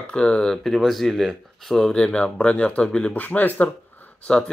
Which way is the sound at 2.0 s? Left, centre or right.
Centre.